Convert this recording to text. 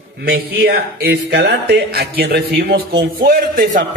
Mejía Escalante, a quien recibimos con fuertes aplausos.